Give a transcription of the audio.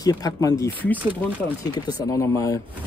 Hier packt man die Füße drunter und hier gibt es dann auch nochmal